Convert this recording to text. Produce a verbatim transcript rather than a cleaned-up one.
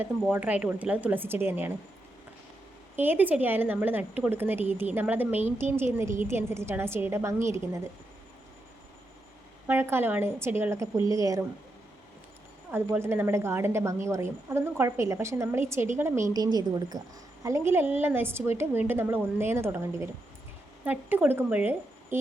ബോർഡറായിട്ട് കൊടുത്തിട്ടുള്ളത് തുളസി ചെടി തന്നെയാണ്. ഏത് ചെടിയായാലും നമ്മൾ നട്ടു കൊടുക്കുന്ന രീതി, നമ്മളത് മെയിൻറ്റെയിൻ ചെയ്യുന്ന രീതി അനുസരിച്ചിട്ടാണ് ആ ചെടിയുടെ ഭംഗിയിരിക്കുന്നത്. മഴക്കാലമാണ്, ചെടികളിലൊക്കെ പുല്ല് കയറും, അതുപോലെ തന്നെ നമ്മുടെ ഗാർഡന്റെ ഭംഗി കുറയും. അതൊന്നും കുഴപ്പമില്ല. പക്ഷേ നമ്മൾ ഈ ചെടികളെ മെയിൻറ്റെയിൻ ചെയ്ത് കൊടുക്കുക, അല്ലെങ്കിൽ എല്ലാം നശിച്ചു പോയിട്ട് വീണ്ടും നമ്മൾ ഒന്നേന്ന് തുടങ്ങേണ്ടി വരും. നട്ട് കൊടുക്കുമ്പോൾ.